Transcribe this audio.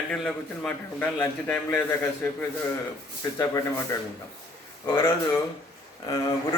క్యాంటీన్లో కూర్చొని మాట్లాడుకుంటాం. లంచ్ టైంలో ఏదో కాసేపు ఏదో పిచ్చాపట్టి మాట్లాడుకుంటాం. ఒకరోజు గురు.